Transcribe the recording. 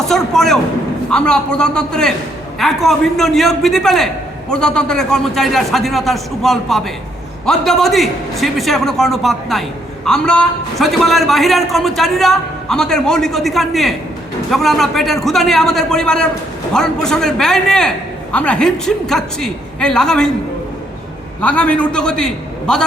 বছর পরেও আমরা প্রজাতন্ত্রের এক অভিন্ন নিয়োগ বিধি পেলে প্রজাতন্ত্রের কর্মচারীরা স্বাধীনতার সুফল পাবে। অদ্যাবধি সে বিষয়ে কোনো কর্ণপাত নাই। আমরা সচিবালয়ের বাহিরের কর্মচারীরা আমাদের মৌলিক অধিকার নিয়ে, যখন আমরা পেটের ক্ষুধা নিয়ে, আমাদের পরিবারের ভরণ পোষণের ব্যয় নিয়ে আমরা হিমশিম খাচ্ছি, এই লাগামহীন ঊর্ধ্বগতি বাজার।